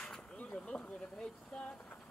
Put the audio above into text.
Give you a little bit of a head start.